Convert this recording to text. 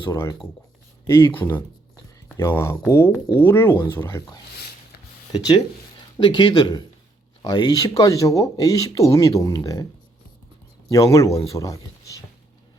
원소로 할 거고 A9는 0하고 5를 원소로 할 거야. 됐지? 근데 걔들을 A10까지 적어? A10도 의미도 없는데 0을 원소로 하겠지.